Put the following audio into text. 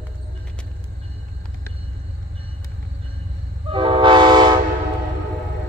(no speech)